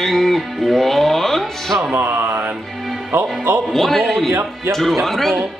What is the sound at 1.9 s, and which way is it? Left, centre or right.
Music, right.